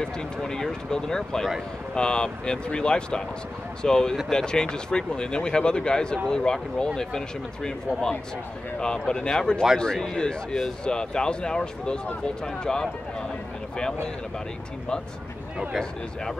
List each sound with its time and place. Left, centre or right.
0.4 s speech: centre